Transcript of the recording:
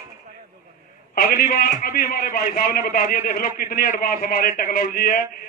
अगली बार अभी हमारे भाई साहब ने बता दिया, देख लो कितनी एडवांस हमारी टेक्नोलॉजी है।